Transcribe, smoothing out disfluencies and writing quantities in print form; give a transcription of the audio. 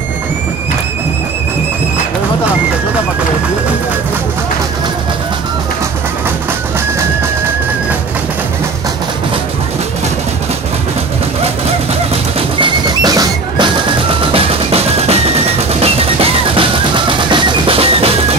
Me falta la muchachota para que lo despierte.